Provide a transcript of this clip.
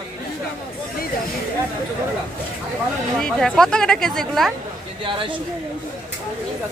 কত করে কেজি এগুলা? কেজি 250।